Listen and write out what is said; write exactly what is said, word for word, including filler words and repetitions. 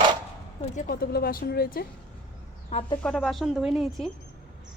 ওই যে কতগুলো বাসন রয়েছে, অর্ধেক কটা বাসন ধুয়ে নিয়েছি।